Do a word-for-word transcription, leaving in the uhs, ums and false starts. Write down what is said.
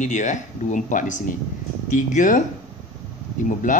Ini dia eh, dua empat di sini. tiga, lima belas.